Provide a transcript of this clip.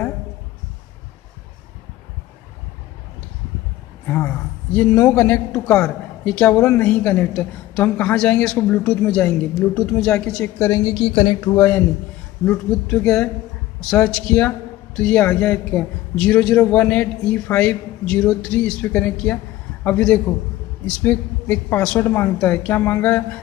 हाँ, ये no connect to car, ये क्या बोला, नहीं कनेक्ट है। तो हम कहाँ जाएंगे, इसको ब्लूटूथ में जाएंगे, ब्लूटूथ में जाके चेक करेंगे कि कनेक्ट हुआ या नहीं। ब्लूटूथ पे गए, सर्च किया तो ये आ गया एक 0018E503, इस पर कनेक्ट किया। अभी देखो इसमें एक पासवर्ड मांगता है, क्या मांगा है?